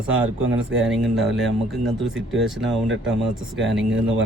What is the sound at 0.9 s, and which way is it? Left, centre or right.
Speech, centre.